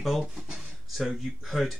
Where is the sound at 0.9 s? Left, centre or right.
Centre.